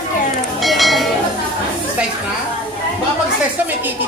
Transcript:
Slice na? Baka pag-slice ka, may titi.